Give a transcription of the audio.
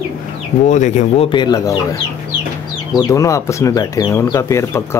वो देखें, वो पेड़ लगा हुआ है, वो दोनों आपस में बैठे हुए हैं, उनका पेड़ पक्का।